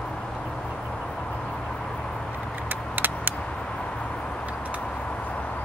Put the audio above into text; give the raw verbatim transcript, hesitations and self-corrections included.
(no speech)